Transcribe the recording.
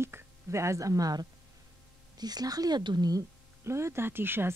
ואז אמר, תסלח לי אדוני, לא ידעתי.